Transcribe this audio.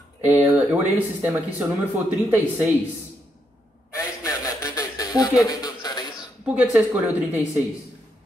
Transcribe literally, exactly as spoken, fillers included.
É, eu olhei no sistema aqui, seu número foi o trinta e seis. É isso mesmo, é trinta e seis. Eu Por quê? Tava em dúvida se era isso. Por que que você escolheu trinta e seis?